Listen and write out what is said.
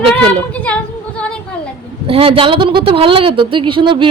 খেলো। আমাকে জ্বালাতন করতে অনেক ভালো লাগবে। হ্যাঁ, জ্বালাতন করতে ভালো লাগে তো। তুই কি সুন্দর।